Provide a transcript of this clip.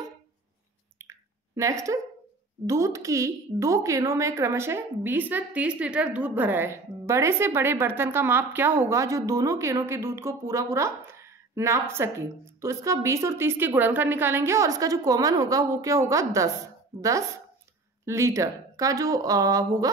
Next, दूध की दो केनों में क्रमशः 20 व 30 लीटर दूध भरा है। बड़े से बड़े बर्तन का माप क्या होगा जो दोनों केनों के दूध को पूरा पूरा नाप सके? तो इसका 20 और 30 के गुणनखंड निकालेंगे और इसका जो कॉमन होगा वो क्या होगा, 10 लीटर का जो होगा।